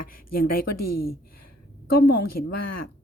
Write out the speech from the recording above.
อย่างไรก็ดี ก็มองเห็นว่า